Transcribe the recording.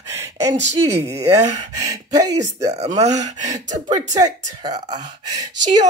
And she pays them to protect her. She